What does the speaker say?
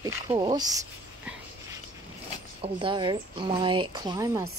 Because although my climbers